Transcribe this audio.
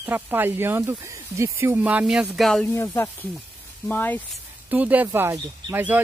Atrapalhando de filmar minhas galinhas aqui. Mas tudo é válido. Mas olha.